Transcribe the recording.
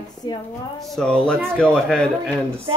So let's go ahead and